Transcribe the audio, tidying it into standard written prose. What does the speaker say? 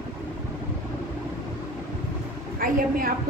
आइए अब मैं आपको